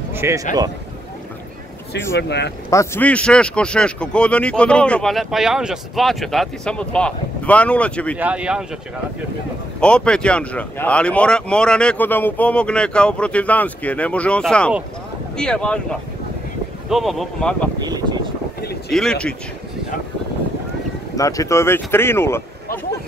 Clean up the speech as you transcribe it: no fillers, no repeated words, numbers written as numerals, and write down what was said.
Šeško. Sigurno je. Pa svi Šeško, Šeško, ko da niko drugi. Pa dobro, pa Janža se dva će dati, samo dva. 2-0 će biti. Ja, Janža će ga dati još jednom. Opet Janža, ali mora neko da mu pomogne kao protiv Danske, ne može on sam. Nije važno. Doma bo pomagala Iličić. Iličić. Znači to je već 3-0.